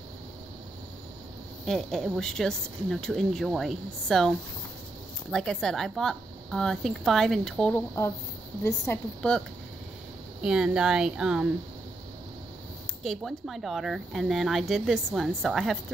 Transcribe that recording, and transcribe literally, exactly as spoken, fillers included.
It, it was just, you know, to enjoy. So, like I said, I bought, uh, I think five in total of this type of book, and I um, gave one to my daughter, and then I did this one. So I have three.